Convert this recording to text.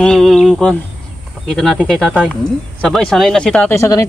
Kon, pakita natin kay tatay. Sabay, sanay na si tatay sa ganito.